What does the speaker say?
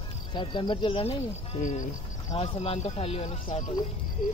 सितंबर चल रहा है ना ये? हाँ, सामान तो खाली होने स्टार्ट हो गया।